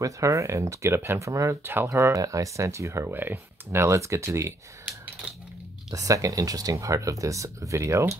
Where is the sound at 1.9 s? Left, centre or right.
Right.